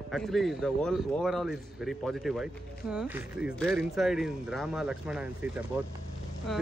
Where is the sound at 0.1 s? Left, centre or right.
Centre.